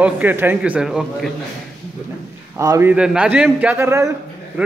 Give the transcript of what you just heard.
Okay thank you sir, okay. अभी इधर नाजिम क्या कर रहा है?